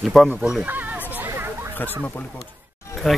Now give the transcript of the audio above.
Λυπάμαι πολύ. Ευχαριστούμε πολύ, coach.